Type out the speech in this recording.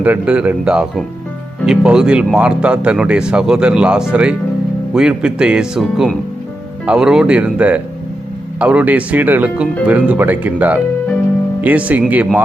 12:2 ஆகும். இப்பகுதியில் மார்த்தா தன்னுடைய சகோதரர் லாசரை உயிர்ப்பித்த இயேசுவுக்கும் அவரோடு இருந்த அவருடைய சீடர்களுக்கும் விருந்து படைக்கின்றார். இயேசு இங்கே